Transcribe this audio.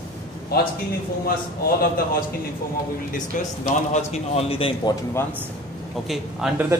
Hodgkin lymphomas, all of the Hodgkin lymphoma we will discuss. Non-Hodgkin only the important ones. Okay, under the